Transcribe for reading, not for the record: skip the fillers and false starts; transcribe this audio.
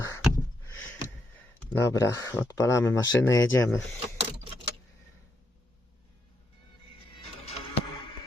Dobra, odpalamy maszynę, jedziemy.